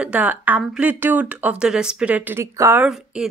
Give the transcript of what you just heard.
The amplitude of the respiratory curve